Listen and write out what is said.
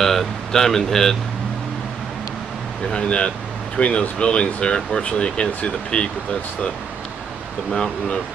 Diamondhead behind that, between those buildings there. Unfortunately, you can't see the peak, but that's the mountain of